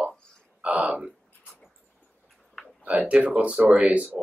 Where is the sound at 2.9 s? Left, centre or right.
Right.